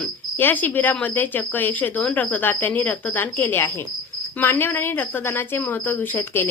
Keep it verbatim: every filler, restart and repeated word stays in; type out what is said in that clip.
या शिबिरामध्ये चक्क एकशे दोन रक्तदात्यांनी रक्तदान केले आहे. मान्यवरांनी रक्तदानाचे महत्त्व विशद केले.